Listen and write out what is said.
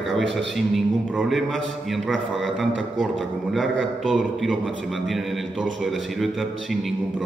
Cabeza sin ningún problema y en ráfaga, tanto corta como larga, todos los tiros se mantienen en el torso de la silueta sin ningún problema.